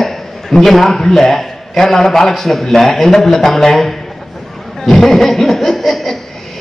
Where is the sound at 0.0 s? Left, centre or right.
Centre.